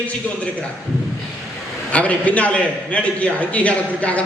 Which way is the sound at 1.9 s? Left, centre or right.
Centre.